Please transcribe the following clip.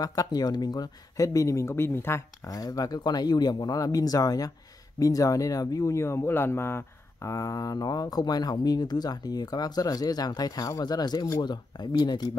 Bác cắt nhiều thì mình có hết pin thì mình có pin mình thay. Đấy, và cái con này ưu điểm của nó là pin rời nhá. Pin rời nên là ví dụ như mỗi lần mà nó không may nó hỏng pin cái thứ rồi thì các bác rất là dễ dàng thay tháo và rất là dễ mua rồi. Đấy, pin này thì.